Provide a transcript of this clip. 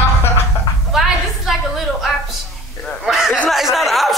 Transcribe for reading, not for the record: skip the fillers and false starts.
Why? This is like a little option. It's not an option.